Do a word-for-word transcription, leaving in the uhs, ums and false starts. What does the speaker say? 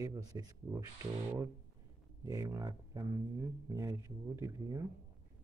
Vocês que gostou, dê aí um like pra mim, me ajude, viu?